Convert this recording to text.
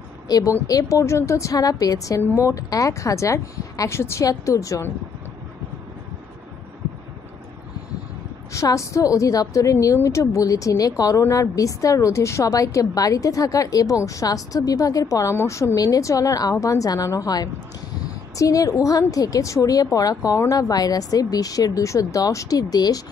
এবং এ পর্যন্ত ছাড়া পেয়েছেন মোট ১,১৭৬ জন। স্বাস্থ্য অধিদপ্তরের নিয়মিত বুলেটিনে করোনার বিস্তার রোধে সবাইকে বাড়িতে থাকার এবং স্বাস্থ্য বিভাগের পরামর্শ মেনে চলার আহ্বান জানানো হয়। চীনের উহান থেকে ছড়িয়ে পড়া করোনা ভাইরাসে বিশ্বের ২১০টি দেশ।